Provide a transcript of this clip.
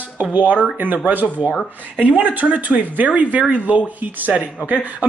Of water in the reservoir, and you want to turn it to a very, very low heat setting, okay?